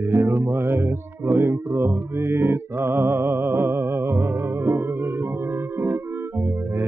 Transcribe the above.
Il maestro improvvisa.